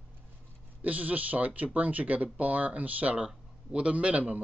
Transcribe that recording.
This is a site to bring together buyer and seller with a minimum